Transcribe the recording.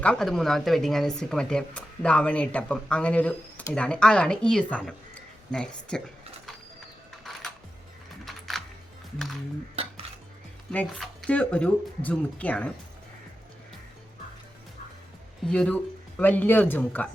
അത് മൂന്നാമത്തെ വെഡിങ് ആനിവേഴ്സറിക്ക് മറ്റേ ധാവണി ഇട്ടപ്പം അങ്ങനെ ഒരു ഇതാണ്. അതാണ് ഈ ഒരു സാധനം. നെക്സ്റ്റ് ഒരു ജുംക്കയാണ്. ഈ ഒരു വലിയൊരു ജുംക്ക.